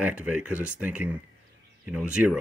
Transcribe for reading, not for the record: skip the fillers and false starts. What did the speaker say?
Activate because it's thinking, you know, 0.